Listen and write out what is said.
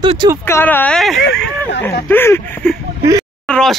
तू चुप कर रहा है।